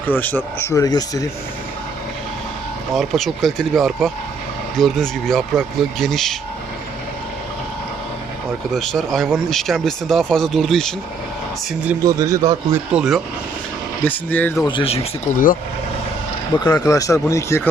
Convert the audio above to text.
Arkadaşlar şöyle göstereyim. Arpa çok kaliteli bir arpa. Gördüğünüz gibi yapraklı, geniş. Arkadaşlar hayvanın işkembesinde daha fazla durduğu için sindirimde o derece daha kuvvetli oluyor. Besin değeri de o derece yüksek oluyor. Bakın arkadaşlar, bunu ikiye.